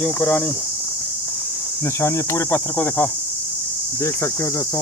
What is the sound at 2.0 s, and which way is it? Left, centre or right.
Speech, left.